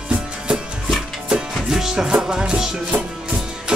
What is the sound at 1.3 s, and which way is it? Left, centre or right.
Music, centre.